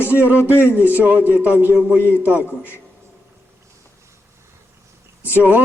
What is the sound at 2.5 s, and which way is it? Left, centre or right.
Speech, left.